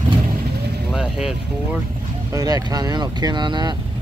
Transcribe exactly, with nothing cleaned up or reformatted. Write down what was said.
Flathead Ford. Look at that Continental kit on that.